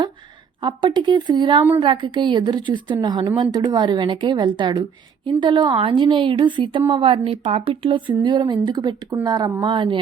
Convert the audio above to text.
అప్పటికే శ్రీరాముని రాకకై ఎదురు చూస్తున్న హనుమంతుడు వారి వెనకే వెళ్తాడు. ఇంతలో ఆంజనేయుడు సీతమ్మ వారిని పాపిట్లో సింధూరం ఎందుకు పెట్టుకున్నారమ్మా అని.